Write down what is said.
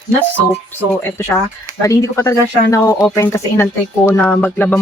Na soap. So, eto siya. Bali, hindi ko pa talaga siya na-open kasi inantay ko na maglaba.